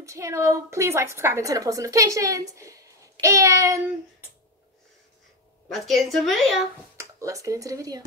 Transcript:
Channel. Please like, subscribe, and turn on post notifications. And let's get into the video. Let's get into the video.